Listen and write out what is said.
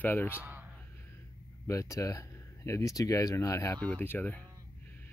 Feathers. But yeah, these two guys are not happy with each other.